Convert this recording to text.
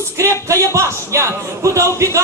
Крепкая башня, куда убегают.